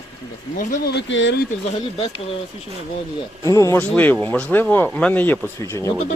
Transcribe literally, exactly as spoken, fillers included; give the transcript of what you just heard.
Можливо, ви керуєте взагалі без посвідчення водія. Ну, можливо, можливо, в мене є посвідчення Ну, то водія.